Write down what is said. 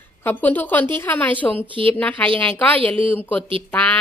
ขอบคุณทุกคนที่เข้ามาชมคลิปนะคะ ยังไงก็อย่าลืมกดติดตา